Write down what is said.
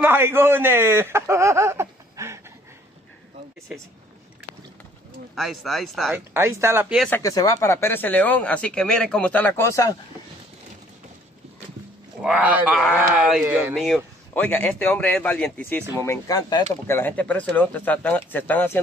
My goodness. Sí. Ahí está, ahí está. Ahí está la pieza que se va para Pérez Zeledón. Así que miren cómo está la cosa. Wow. Ay, Dios mío. Oiga, este hombre es valientísimo. Me encanta esto porque la gente de Pérez Zeledón se están haciendo.